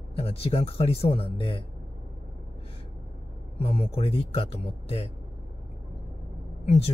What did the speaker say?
なんか時間かかりそうなんで、まあもうこれでいっかと思って、